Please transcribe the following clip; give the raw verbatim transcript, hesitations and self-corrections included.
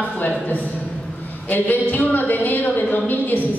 Fuertes. El veintiuno de enero de dos mil dieciséis.